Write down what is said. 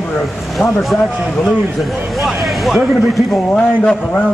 Of Commerce actually believes, and there are going to be people lined up around.